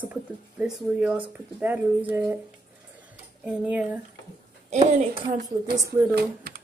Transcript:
This is where you also put the batteries at, and yeah, and it comes with this little